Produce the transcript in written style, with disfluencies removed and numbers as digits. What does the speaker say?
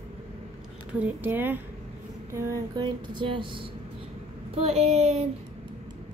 Put it there. Then I'm going to just put in.